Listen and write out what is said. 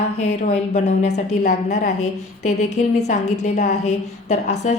Hair oil बनवण्यासाठी लागणार आहे ते देखील मी सांगितलेलं आहे. तर असं.